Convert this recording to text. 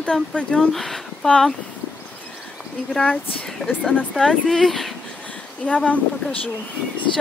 Там пойдем поиграть с Анастазией. Я вам покажу.